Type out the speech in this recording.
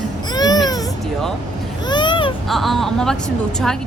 İnmek istiyor. Aa, ama bak şimdi uçağa.